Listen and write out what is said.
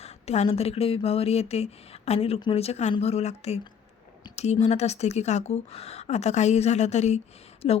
त्यानंतर इकडे विभावरी येते आणि रुक्मिणीचे कान भरू लागते. ती म्हणत असते की काकू, आता काही झालं तरी लवकर.